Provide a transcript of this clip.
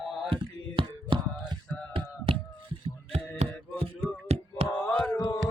মাটির বাসা মনে বন্ধু বড়।